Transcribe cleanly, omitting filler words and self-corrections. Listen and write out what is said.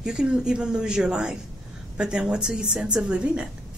You can even lose your life. But then what's the sense of living it?